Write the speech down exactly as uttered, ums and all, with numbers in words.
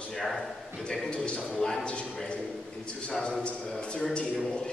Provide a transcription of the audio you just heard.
There, but they put all this stuff online, which is great. In, in two thousand thirteen, there were